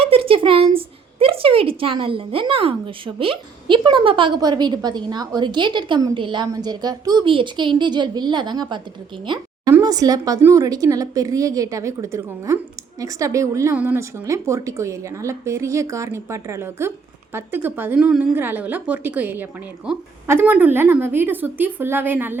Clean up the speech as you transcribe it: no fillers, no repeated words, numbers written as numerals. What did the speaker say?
Trichy friends, Trichy வீடு சேனல்லேருந்து நான் உங்கள் ஷோபி. இப்போ நம்ம பார்க்க போகிற வீடு பார்த்தீங்கன்னா ஒரு கேட்டட் கம்யூனிட்டியில் அமைஞ்சிருக்க 2 BHK individual villa தாங்க பார்த்துட்டு இருக்கீங்க. எம்எஸ்ல 11 அடிக்கு நல்ல பெரிய கேட்டாகவே கொடுத்துருக்கோங்க. நெக்ஸ்ட் அப்படியே உள்ளே வந்தோம்னு வச்சுக்கோங்களேன், போர்ட்டிகோ ஏரியா நல்ல பெரிய கார் நிப்பாட்டுற அளவுக்கு 10க்கு 11ங்கிற அளவில் போர்ட்டிகோ ஏரியா பண்ணியிருக்கோம். அது மட்டும் இல்லை, நம்ம வீடு சுற்றி ஃபுல்லாகவே நல்ல